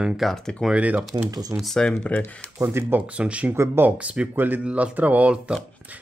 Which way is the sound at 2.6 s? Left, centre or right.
Right.